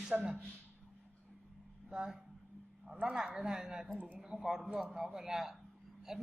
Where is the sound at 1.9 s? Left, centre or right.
Centre.